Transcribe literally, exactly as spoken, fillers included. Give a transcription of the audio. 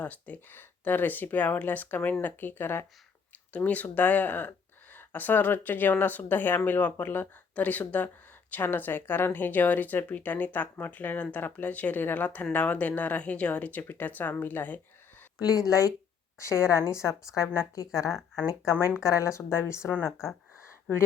असते. तर रेसिपी आवडल्यास कमेंट नक्की करा. तुम्हीसुद्धा असं रोजच्या जेवणातसुद्धा हे आंबील वापरलं तरीसुद्धा छानच आहे, कारण हे ज्वारीचं पीठ आणि ताक म्हटल्यानंतर आपल्या शरीराला थंडावा देणारं हे ज्वारीच्या पिठाचं आंबील आहे. Please like, share आणि सबस्क्राईब नक्की करा आणि कमेंट करायलासुद्धा विसरू नका. व्हिडिओ.